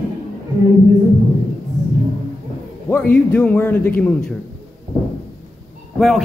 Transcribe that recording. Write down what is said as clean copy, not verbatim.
And his opponent. What are you doing wearing a Dickie Moon shirt? Well,